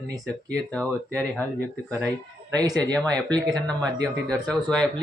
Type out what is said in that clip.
શક્યતાઓ અત્યારે હાલ વ્યક્ત કરાઈ રહી છે, જેમાં એપ્લિકેશનના માધ્યમથી દર્શાવશું. આ.